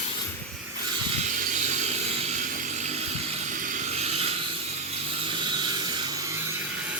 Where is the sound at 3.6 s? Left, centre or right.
Right.